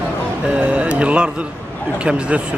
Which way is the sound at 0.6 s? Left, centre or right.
Centre.